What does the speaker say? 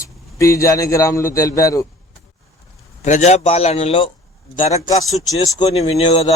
P Janakiramulu తెలిపారు. ప్రజాపాలనలో దరఖాస్తు చేసుకొని వినియోగదారు.